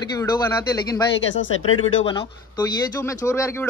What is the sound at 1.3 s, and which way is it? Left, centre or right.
Speech, left.